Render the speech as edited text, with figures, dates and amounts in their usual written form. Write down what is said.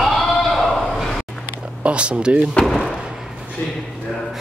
Awesome, dude.